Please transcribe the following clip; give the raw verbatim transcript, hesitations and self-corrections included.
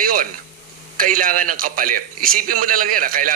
Ngayon, kailangan ng kapalit. Isipin mo na lang yan, ha? Kailangan.